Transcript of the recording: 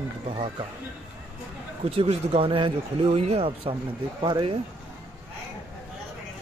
बहा का। कुछ ही कुछ दुकानें हैं जो खुली हुई हैं, आप सामने देख पा रहे हैं।